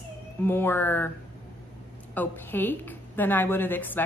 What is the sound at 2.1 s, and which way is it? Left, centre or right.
A woman's voice, centre.